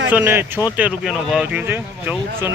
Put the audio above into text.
176 રૂપિયાનો ભાવ થયો છે. 1400.